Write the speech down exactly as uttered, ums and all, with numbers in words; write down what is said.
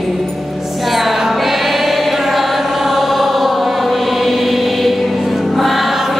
Siamo peccatori, ma